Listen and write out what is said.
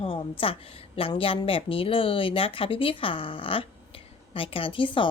อมจ้ะหลังยันแบบนี้เลยนะคะพี่ๆขา รายการที่